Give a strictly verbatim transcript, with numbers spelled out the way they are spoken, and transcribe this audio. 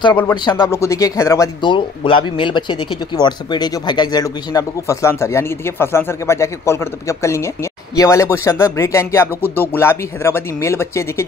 Sir बड़े शानदार आप लोग को देखिए हैदराबादी दो गुलाबी मेल बच्चे देखिए जो कि व्हाट्सएप पे है, जो भाई का एग्जैक्ट लोकेशन आप लोग को फसलान सर, यानी कि देखिए फसलान सर के पास जाके कॉल करते पिकअप कर लेंगे। ये वाले बहुत शानदार ब्रीड लाइन के आप लोग को दो गुलाबी हैदराबादी मेल बच्चे देखिए।